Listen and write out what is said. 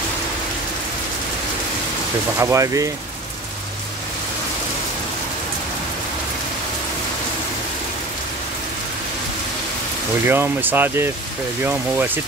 شوفوا حبايبي، واليوم يصادف، اليوم هو 6.